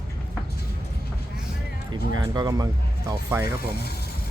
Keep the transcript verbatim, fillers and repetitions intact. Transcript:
ทีมงานก็กำลังต่อไฟครับผม